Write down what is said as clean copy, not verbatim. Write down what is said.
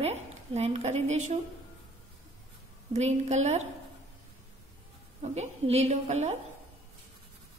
Line કરી દઈશું. Green colour, okay, લીલો કલર.